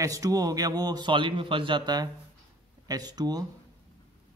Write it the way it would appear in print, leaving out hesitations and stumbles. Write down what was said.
H2O हो गया, वो सॉलिड में फंस जाता है, H2O।